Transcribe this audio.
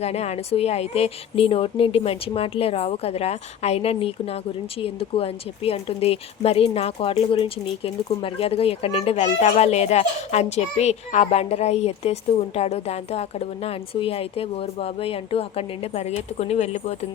అనసూయ అయితే నీ నోటి నుండి మంచి మాటలే రావు కదరా, అయినా నీకు నా గురించి ఎందుకు అని చెప్పి అంటుంది. మరి నా కోడల గురించి నీకెందుకు, మర్యాదగా ఎక్కడి నుండి వెళ్తావా లేదా అని చెప్పి ఆ బండరాయి ఎత్తేస్తూ ఉంటాడు. దాంతో అక్కడ ఉన్న అనసూయ అయితే ఓరు బాబోయ్ అంటూ అక్కడి నుండి పరిగెత్తుకుని వెళ్ళిపోతుంది.